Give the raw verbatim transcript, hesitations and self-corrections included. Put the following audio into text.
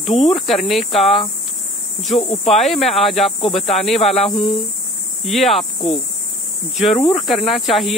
दूर करने का जो उपाय मैं आज आपको बताने वाला हूं, ये आपको जरूर करना चाहिए।